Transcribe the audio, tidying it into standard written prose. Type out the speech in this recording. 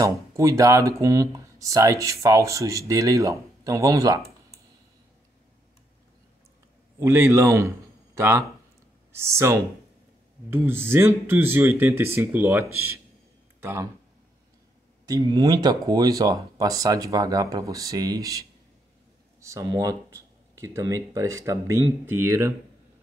Cuidado com sites falsos de leilão. Então vamos lá. O leilão, tá? São 285 lotes, tá? Tem muita coisa, ó. Passar devagar para vocês. Essa moto aqui também parece que tá bem inteira.